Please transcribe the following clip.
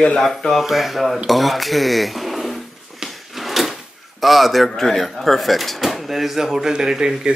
Your laptop and Okay. Ah, there, Junior. Perfect. There is the hotel directory in case.